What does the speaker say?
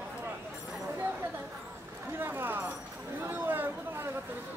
你来嘛，有的我都拿那个。